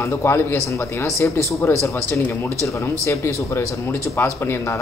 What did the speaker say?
வந்து குவாலிஃபிகேஷன் பார்த்தீங்கன்னா safety supervisor first நீங்கள் முடிச்சிருக்கணும். சேஃப்டி சூப்பர்வைசர் முடிச்சு பாஸ் பண்ணியிருந்தால்.